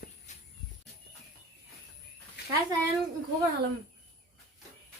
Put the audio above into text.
Guys, I am খবর হালাম।